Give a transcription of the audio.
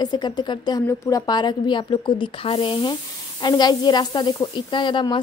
ऐसे करते करते हम लोग पूरा पार्क भी आप लोग को दिखा रहे हैं। एंड गाइज ये रास्ता देखो इतना ज़्यादा मस्त।